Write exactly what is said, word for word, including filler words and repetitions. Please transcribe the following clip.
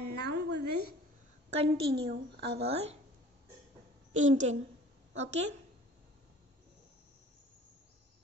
Now we will continue our painting. Okay.